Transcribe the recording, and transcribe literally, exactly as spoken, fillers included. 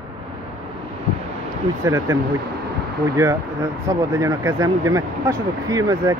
Úgy szeretem, hogy, hogy szabad legyen a kezem, ugye, mert hasonlók filmezek,